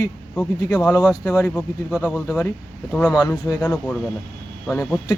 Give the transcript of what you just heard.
প্রকৃতিকে ভালোবাসতে পারি, প্রকৃতির কথা বলতে পারি, তো তোমরা মানুষ হয়ে কেন করবে না? মানে প্রত্যেক।